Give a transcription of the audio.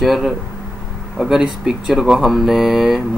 अगर इस पिक्चर को हमने।